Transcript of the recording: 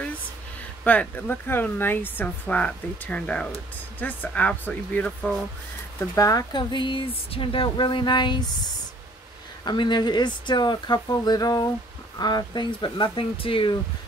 But look how nice and flat they turned out. Just absolutely beautiful. The back of these turned out really nice. I mean, there is still a couple little things, but nothing too